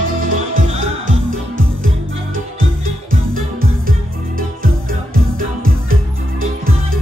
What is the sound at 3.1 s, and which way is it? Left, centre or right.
Music, right.